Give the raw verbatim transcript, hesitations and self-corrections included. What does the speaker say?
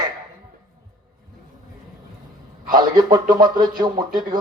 हलगीपट्टू मात्र जीव मुठीत घेऊन.